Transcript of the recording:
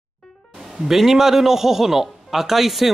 ベニマルの頬の赤い線。